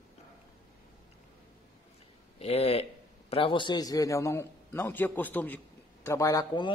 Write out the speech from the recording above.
Para vocês verem, eu não tinha costume de trabalhar com